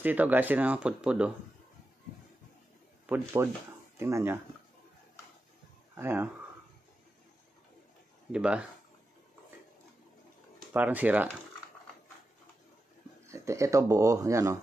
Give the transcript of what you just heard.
Dito guys, yun ang pudpud oh. Pudpud. Tingnan nyo. Ayan oh. Diba? Parang sira. Ito buo. Ayan oh.